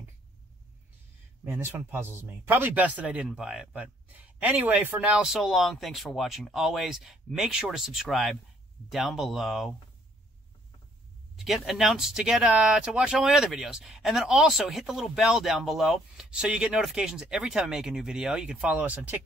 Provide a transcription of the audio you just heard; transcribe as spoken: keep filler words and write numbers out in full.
Man, this one puzzles me. Probably best that I didn't buy it, but anyway, for now, so long. Thanks for watching. Always make sure to subscribe down below to get announced, to get, uh, to watch all my other videos. And then also hit the little bell down below so you get notifications every time I make a new video. You can follow us on TikTok.